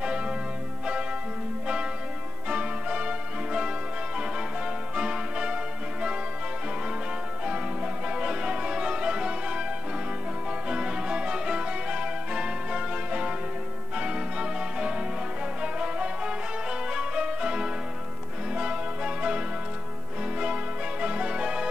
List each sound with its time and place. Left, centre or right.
0.0 s music: right
2.4 s music: right
7.4 s music: right
10.7 s music: right